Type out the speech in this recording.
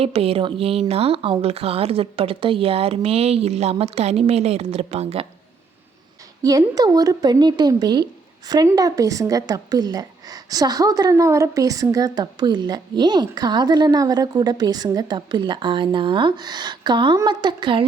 போயிடும். ஏன்னா அவங்களுக்கு ஆறுதல் படுத்த யாருமே இல்லாமல் தனிமையில் இருந்திருப்பாங்க. எந்த ஒரு பெண்ணிட்டையும் போய் ஃப்ரெண்டாக பேசுங்க, தப்பு இல்லை. சகோதரனாக வர பேசுங்க, தப்பு இல்லை. ஏன் காதலனாக வர கூட பேசுங்க, தப்பு இல்லை. ஆனால் காமத்தை